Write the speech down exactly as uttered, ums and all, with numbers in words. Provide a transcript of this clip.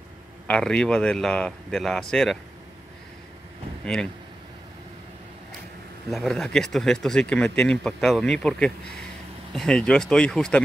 Arriba de la, de la acera. Miren. La verdad que esto, esto sí que me tiene impactado a mí porque yo estoy justamente